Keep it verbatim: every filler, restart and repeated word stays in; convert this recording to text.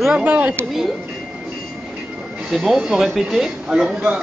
Oui. C'est bon, on peut répéter? Alors on va.